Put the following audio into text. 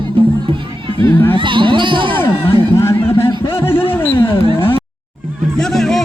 สีหาเปิดไม่ผ่านมาแบบเปิดไปที่เลย ยังไงโอ้